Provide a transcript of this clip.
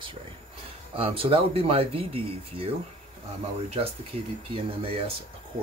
X-ray. So that would be my VD view. I would adjust the kVp and MAS accordingly.